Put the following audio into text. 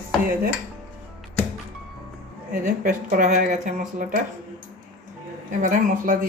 এই যে পেস্ট করা হয়ে গেছে মশলাটা। এবারে মশলা দিয়ে।